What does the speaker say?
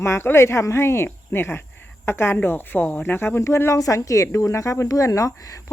มาก็เลยทำให้เนี่ยค่ะ อาการดอกฝ่อนะคะ เพื่อนๆลองสังเกตดูนะคะเพื่อนๆเนาะ